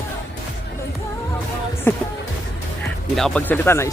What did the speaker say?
Hindi nakapagsalita na.